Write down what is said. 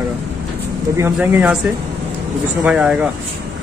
तो अभी हम जाएंगे यहाँ से, तो विष्णु भाई आएगा।